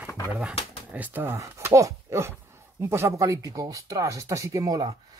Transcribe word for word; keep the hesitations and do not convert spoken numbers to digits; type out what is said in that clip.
De verdad, esta... ¡Oh! ¡Oh! Un posapocalíptico. ¡Ostras! Esta sí que mola.